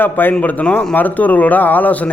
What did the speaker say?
பயன்படுத்தணும். மருத்துவர்களோட ஆலோசனை.